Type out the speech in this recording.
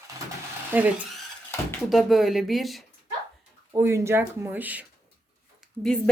Evet. Bu da böyle bir oyuncakmış. Biz